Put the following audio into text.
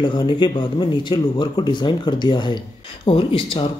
लगाने के बाद में नीचे लोअर को डिज़ाइन कर दिया है। और इस चार।